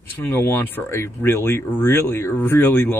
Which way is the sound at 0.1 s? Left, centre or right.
Centre.